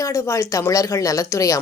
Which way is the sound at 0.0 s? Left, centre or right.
Left.